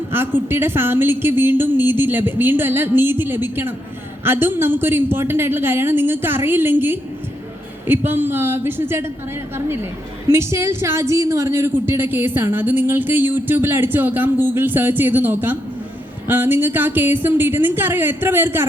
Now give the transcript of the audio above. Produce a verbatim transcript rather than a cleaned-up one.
ആ കുട്ടിയുടെ ഫാമിലിക്ക് വീണ്ടും നീതി ലഭി വീണ്ടും അല്ല, നീതി ലഭിക്കണം. അതും നമുക്കൊരു ഇമ്പോർട്ടന്റ് ആയിട്ടുള്ള കാര്യമാണ്. നിങ്ങൾക്ക് അറിയില്ലെങ്കിൽ ഇപ്പം ആ, വിഷ്ണു ചേട്ടൻ പറയാ പറഞ്ഞില്ലേ, മിഷേൽ ഷാജി എന്ന് പറഞ്ഞൊരു കുട്ടിയുടെ കേസാണ് അത്. നിങ്ങൾക്ക് യൂട്യൂബിൽ അടിച്ചു നോക്കാം, ഗൂഗിൾ സെർച്ച് ചെയ്ത് നോക്കാം. ആ, നിങ്ങൾക്ക് ആ കേസും ഡീറ്റെയിൽ നിങ്ങൾക്ക് അറിയോ? എത്ര പേർക്ക്?